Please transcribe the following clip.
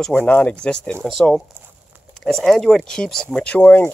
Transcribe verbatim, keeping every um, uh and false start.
Were non-existent. And so as Android keeps maturing,